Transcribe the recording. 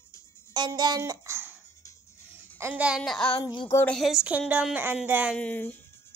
And then you go to his kingdom, and then.